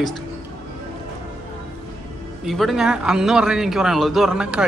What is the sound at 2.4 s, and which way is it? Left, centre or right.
A man's voice, centre.